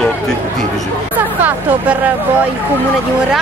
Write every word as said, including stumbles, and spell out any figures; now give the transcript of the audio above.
Prodotti tipici. Cosa ha fatto per voi il comune di Monreale?